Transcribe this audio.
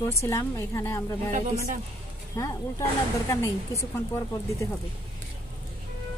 করছিলাম এখানে আমরা ভ্যারাইটিস। হ্যাঁ, উল্টানোর দরকার নেই, কিছুক্ষণ পর পর দিতে হবে।